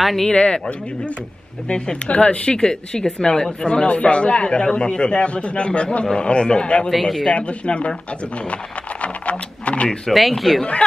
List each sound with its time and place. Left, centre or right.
0.0 s speech: centre
0.3 s speech: left
6.9 s speech: centre
7.3 s speech: left
9.0 s a sound: left
10.1 s speech: centre
10.6 s speech: left